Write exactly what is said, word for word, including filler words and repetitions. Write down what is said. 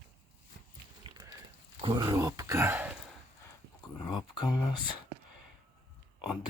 Коробка. Коробка у нас. Один.